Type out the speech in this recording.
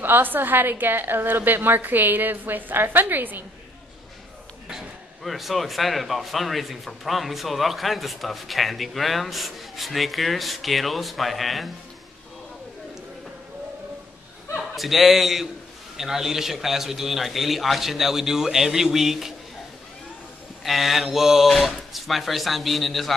We've also had to get a little bit more creative with our fundraising. We were so excited about fundraising for prom. We sold all kinds of stuff. Candygrams, Snickers, Skittles, my hand. Today, in our leadership class, we're doing our daily auction that we do every week. And well, it's my first time being in this